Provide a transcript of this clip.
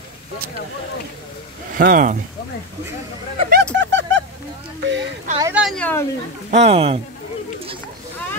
Ah. Ay, doña. Ah.